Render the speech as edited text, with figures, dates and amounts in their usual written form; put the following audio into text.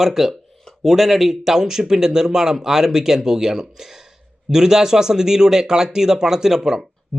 അവർക്ക് ഉടനടി ടൗൺഷിപ്പിന്റെ നിർമ്മാണം ആരംഭിക്കാൻ പോവുകയാണ്. ദുരിതാശ്വാസ നിധിയിലൂടെ കളക്ട് ചെയ്ത പണത്തിനപ്പുറം.